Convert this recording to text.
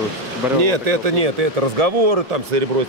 Нет, это разговоры, там серебро.